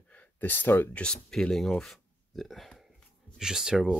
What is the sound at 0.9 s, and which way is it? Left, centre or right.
Speech, centre.